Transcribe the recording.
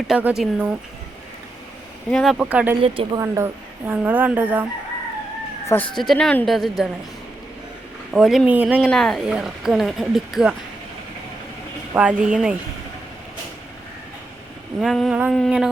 ഇട്ടൊക്കെ തിന്നു. പിന്നെ അതപ്പോൾ കടലിലെത്തിയപ്പോൾ കണ്ടോ, ഞങ്ങൾ കണ്ടതാ ഫസ്റ്റ് തന്നെ കണ്ടത് ഇതാണ്. ഓല് മീനിങ്ങനെ ഇറക്കണ്, എടുക്കുക വലിയണേ. ഞങ്ങളങ്ങനെ.